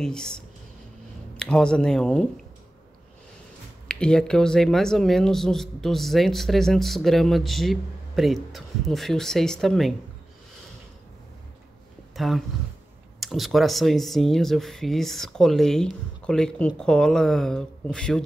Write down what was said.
Rosa neon. E aqui eu usei mais ou menos uns 200, 300 gramas de preto, no fio 6 também. Tá? Os coraçõezinhos eu fiz, colei com cola, com fio.